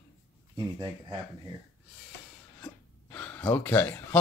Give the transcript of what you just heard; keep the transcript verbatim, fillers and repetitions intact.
Anything could happen here. Okay.